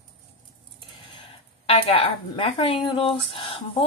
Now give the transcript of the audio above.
I got our macaroni noodles.